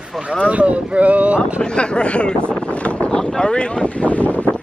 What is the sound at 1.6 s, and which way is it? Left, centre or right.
Speech, left.